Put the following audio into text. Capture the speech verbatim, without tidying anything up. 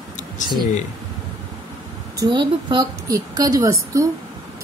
છે. જોબ ફક્ત એક જ વસ્તુ.